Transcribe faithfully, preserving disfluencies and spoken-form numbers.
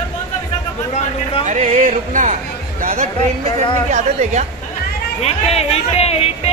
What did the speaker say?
अरे ए, रुकना, ज्यादा ट्रेन में चढ़ने की आदत है क्या? हिटे हिटे हिटे।